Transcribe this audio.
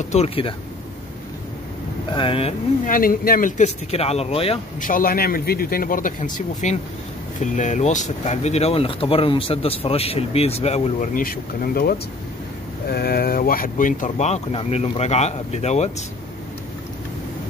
التركي ده. يعني نعمل test كده على الراية. ان شاء الله هنعمل فيديو تاني برضك هنسيبه فين في الوصف بتاع الفيديو ده، اختبار المسدس في رش ال base بقى والورنيش والكلام دوت. 1.4 كنا عاملين له مراجعه قبل دوت.